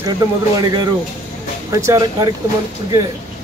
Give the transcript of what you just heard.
గడ్డం మధురవాణి గారు ప్రచార కార్యక్రమాన్ని ఇప్పటికే